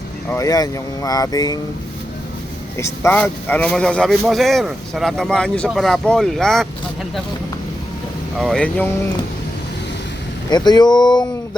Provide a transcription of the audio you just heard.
Oh, ayan yung ating stag. Ano masasabi mo, sir? Sa natamaan nyo sa parapol, ha? Maganda po. Oh, yan yung ito yung.